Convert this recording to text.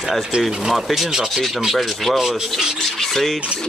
As do my pigeons, I feed them bread as well as seeds.